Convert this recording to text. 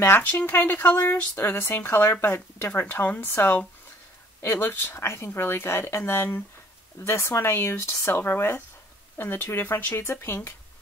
Matching kind of colors. They're the same color but different tones, so it looked, I think, really good. And then this one I used silver with, and the two different shades of pink.